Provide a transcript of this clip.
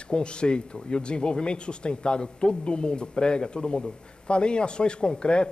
Conceito e o desenvolvimento sustentável, todo mundo prega, todo mundo fala em ações concretas.